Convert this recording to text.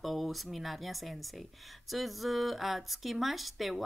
Atau seminarnya sensei. Tsukimashite.